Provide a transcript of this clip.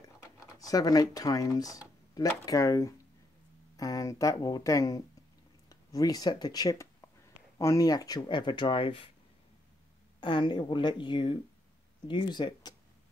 7-8 times, let go, and that will then reset the chip on the actual EverDrive, and it will let you use it.